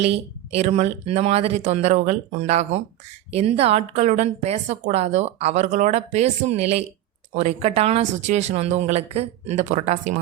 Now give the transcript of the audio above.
இருமல் இந்த மாதிரி தொந்தரவுகள் உண்டாகும். எந்த ஆட்களுடன் பேசக்கூடாதோ அவர்களோட பேசும் நிலை, ஒரு இக்கட்டான சுச்சுவேஷன் வந்து உங்களுக்கு இந்த புரட்டாசி.